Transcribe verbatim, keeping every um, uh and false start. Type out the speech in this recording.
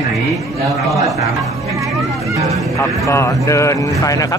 ไหนเราก็สามารถ ครับก็เดินไปนะครับ